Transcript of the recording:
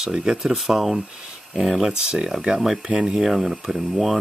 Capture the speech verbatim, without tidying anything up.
So you get to the phone, and let's see, I've got my PIN here. I'm gonna put in one.